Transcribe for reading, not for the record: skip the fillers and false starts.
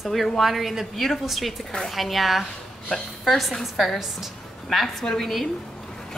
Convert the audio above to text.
So we are wandering the beautiful streets of Cartagena, but first things first, Max, what do we need?